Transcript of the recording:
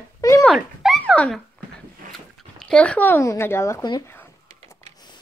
Limone, limone. Che solo una dalla quindi.